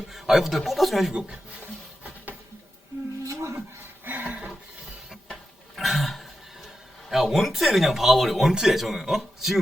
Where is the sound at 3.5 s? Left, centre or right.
Right.